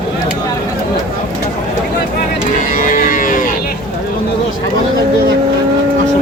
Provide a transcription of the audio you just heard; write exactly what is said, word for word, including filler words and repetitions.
সাবানে লাগবে।